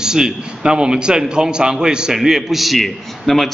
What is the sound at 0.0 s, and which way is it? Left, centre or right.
A man's voice, centre.